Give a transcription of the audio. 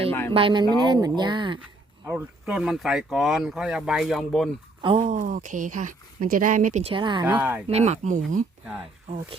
ใบมันไม่ได้เหมือนหญ้า เอาต้นมันใส่ก่อนค่อยเอาใบยองบน โอเคค่ะ มันจะได้ไม่เป็นเชื้อราเนาะ ใช่ ไม่หมักหมม ใช่ โอเค